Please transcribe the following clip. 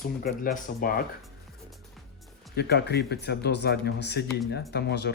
Сумка для собак, яка кріпиться до заднього сидіння та може